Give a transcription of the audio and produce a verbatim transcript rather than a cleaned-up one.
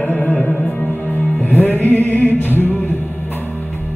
Hey Jude.